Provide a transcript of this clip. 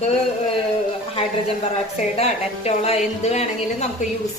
Hydrogen പെറോക്സൈഡോ ഡെറ്റോളോ എന്ത് വേണമെങ്കിലും നമുക്ക് യൂസ്.